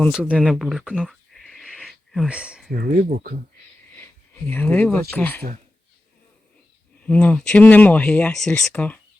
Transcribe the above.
Туди не булькнув. Ось. І глибоко. І глибоко. Чиста. Ну, чим не магія сільська.